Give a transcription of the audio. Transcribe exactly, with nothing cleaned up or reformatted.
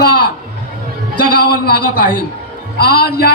जगावं लागत आहे. आज या.